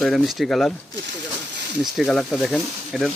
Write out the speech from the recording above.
এটা মিষ্টি কালার, মিষ্টি কালারটা দেখেন, এটার।